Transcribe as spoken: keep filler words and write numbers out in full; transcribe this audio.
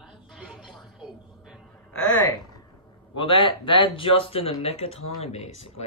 Hey! Well, that, that just in the nick of time, basically.